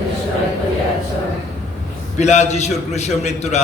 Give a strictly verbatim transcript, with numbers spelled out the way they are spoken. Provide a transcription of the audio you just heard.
পিলাত যিশুর ক্রুশীয় মৃত্যুর।